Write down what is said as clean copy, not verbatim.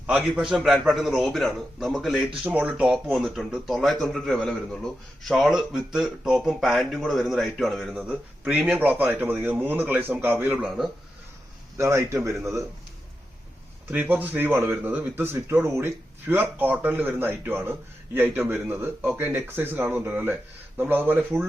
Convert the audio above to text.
Aghi fashion brand pattern റോബിനാണ്. നമുക്ക് latest model top വന്നിട്ടുണ്ട്. 990 രൂപ വില വരുന്നുള്ളൂ. ഷാള് വിത്ത് ടോപ്പും പാന്റും കൂടെ വരുന്ന ഒരു ഐറ്റം ആണ് വരുന്നത്. പ്രീമിയം ക്ലോത്ത് ആണ് ഐറ്റം വന്നിരിക്കുന്നത്. മൂന്ന് കളേഴ്സ് നമുക്ക് അവൈലബിൾ ആണ്. ഇതാണ് ഐറ്റം വരുന്നത്. 3/4 സ്ലീവ് ആണ് വരുന്നത്. വിത്ത് സ്ലിറ്റോട് കൂടി പ്യുവർ കോട്ടണിൽ വരുന്ന ഐറ്റം ആണ് ഈ ഐറ്റം വരുന്നത്. Okay, neck size കാണുന്നുണ്ടല്ലോ അല്ലെ? നമ്മൾ അതുപോലെ ഫുൾ.